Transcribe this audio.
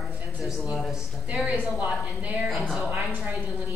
Defenses. There's a lot of stuff. There is a lot in there, and so I'm trying to delineate.